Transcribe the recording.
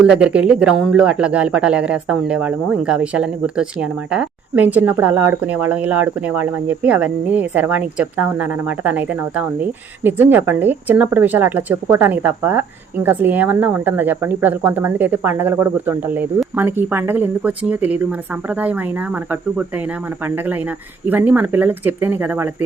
దగ్గరికి వెళ్ళి గ్రౌండ్లో అట్లా గాలిపటాలు ఎగరేస్తూ ఉండేవాళ్ళము. ఇంకా ఆ విషయాలన్నీ గుర్తొచ్చినాయి అనమాట. మేము చిన్నప్పుడు అలా ఆడుకునేవాళ్ళం, ఇలా ఆడుకునేవాళ్ళం అని చెప్పి అవన్నీ శర్వాణికి చెప్తా ఉన్నాను అనమాట. తనైతే నవ్వుతా ఉంది. నిజం చెప్పండి, చిన్నప్పుడు విషయాలు అట్లా చెప్పుకోవటానికి తప్ప ఇంకా అసలు ఏమన్నా ఉంటుందా చెప్పండి. ఇప్పుడు అసలు కొంతమందికి అయితే పండగలు కూడా గుర్తుంటలేదు. మనకి ఈ పండగలు ఎందుకు వచ్చినాయో తెలియదు. మన సంప్రదాయం అయినా, మన కట్టుబొట్టు అయినా, మన పండగలైనా ఇవన్నీ మన పిల్లలకి చెప్తేనే కదా వాళ్ళకి.